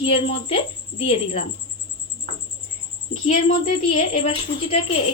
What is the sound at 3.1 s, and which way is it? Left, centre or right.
A woman's voice, left.